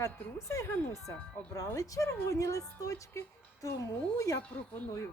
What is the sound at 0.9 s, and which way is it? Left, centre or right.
A woman's voice, left.